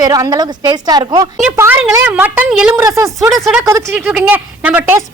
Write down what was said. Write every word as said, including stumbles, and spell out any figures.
அந்த அளவுக்கு டேஸ்டா இருக்கும். இங்க பாருங்களேன், மட்டன் எலும்பு ரசம் சுட சுட கொதிச்சிட்டு இருக்குங்க. நம்ம டேஸ்ட்.